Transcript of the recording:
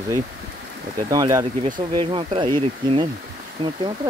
Aí. Vou até dar uma olhada aqui, ver se eu vejo uma traíra aqui, né? Costuma ter uma traíra.